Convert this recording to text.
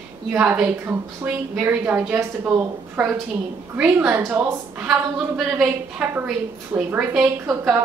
You have a complete, very digestible protein. Green lentils have a little bit of a peppery flavor. They cook up.